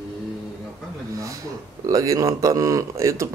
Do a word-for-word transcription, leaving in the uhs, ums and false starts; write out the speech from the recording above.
Ngapain lagi nganggur? Lagi nonton YouTube.